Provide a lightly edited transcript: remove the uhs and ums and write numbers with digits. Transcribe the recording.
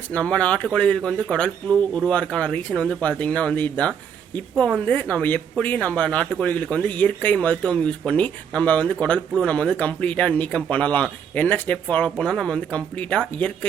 நம்ம நாட்டுக்கோழிகளுக்கு வந்து குடல் புழு உருவாகிறதுக்கான ரீசன் வந்து பார்த்திங்கன்னா வந்து இதுதான். இப்போ வந்து நம்ம எப்படி நம்ம நாட்டுக்கோழிகளுக்கு வந்து இயற்கை மருத்துவம் யூஸ் பண்ணி நம்ம வந்து குடல் புழு நம்ம வந்து கம்ப்ளீட்டாக நீக்கம் பண்ணலாம், என்ன ஸ்டெப் ஃபாலோ பண்ணால் நம்ம வந்து கம்ப்ளீட்டாக இயற்கை.